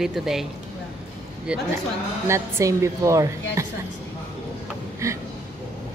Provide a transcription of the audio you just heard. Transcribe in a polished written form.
Today. Yeah. But this one, Not same before. Yeah, this one.